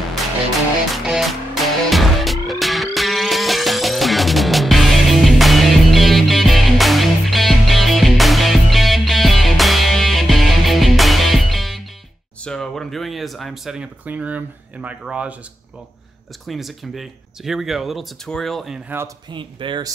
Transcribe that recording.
So what I'm doing is I'm setting up a clean room in my garage, as clean as it can be. So here we go, a little tutorial in how to paint bare